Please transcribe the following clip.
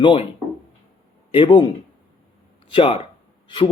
9 এবং 4 শুভ।